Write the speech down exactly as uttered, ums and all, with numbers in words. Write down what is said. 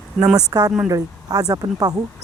नमस्कार मंडळी, आज आपण पाहू.